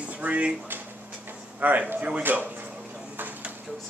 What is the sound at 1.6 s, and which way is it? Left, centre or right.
Speech, right.